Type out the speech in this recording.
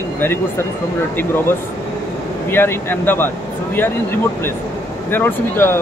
Very good service from Team Rovers. We are in Ahmedabad, so we are in remote place. We are also with